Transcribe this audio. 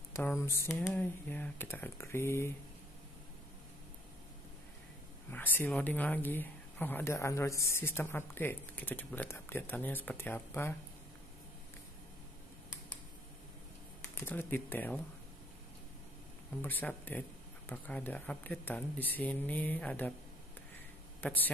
Termsnya ya kita agree. Masih loading lagi. Oh, ada Android system update. Kita coba lihat updateannya seperti apa. Kita lihat detail. Membership update. Apakah ada updatean? Di sini ada patch.